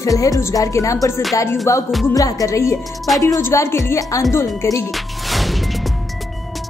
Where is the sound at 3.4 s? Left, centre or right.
Left.